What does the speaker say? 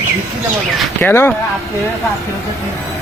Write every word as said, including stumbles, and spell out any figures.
কেন?